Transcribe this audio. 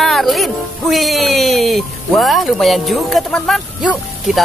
Marlin. Wih, wah lumayan juga teman-teman. Yuk kita